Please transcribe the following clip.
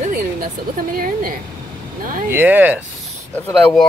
Really gonna be messed up. Look how many are in there. Nice. Yes. That's what I want.